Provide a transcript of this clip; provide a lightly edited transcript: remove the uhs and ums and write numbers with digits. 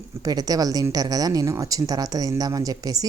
పెడితే వాళ్ళు తింటారు కదా, నేను వచ్చిన తర్వాత తిందామని చెప్పేసి.